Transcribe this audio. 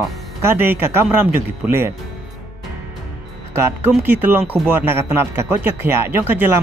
Kade ka kamram jong ki pulit. Kat kum ki telong khubor nakatanat ka ko chakhya jong ka jela.